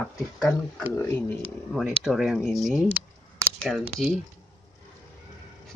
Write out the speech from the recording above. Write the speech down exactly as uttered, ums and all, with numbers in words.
Aktifkan ke ini monitor yang ini L G.